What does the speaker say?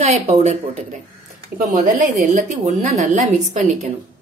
Powder போட்டுக்கிறேன். இப்போ முதல்ல இது எல்லாத்தையும் ஒன்னா நல்லா மிக்ஸ் பண்ணிக்கணும்.